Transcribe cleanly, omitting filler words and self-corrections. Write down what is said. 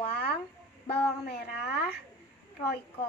Bawang merah, Royco.